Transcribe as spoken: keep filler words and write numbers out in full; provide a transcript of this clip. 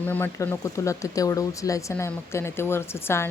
मी म्हटलं नको तुला ते तेवढं उचलायचं नाही. मग त्याने ते वरचं चाळ.